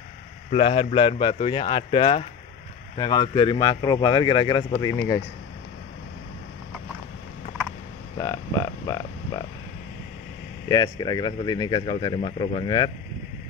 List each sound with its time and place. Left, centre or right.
0.5 s speech: centre
8.2 s hum: centre
10.7 s speech: centre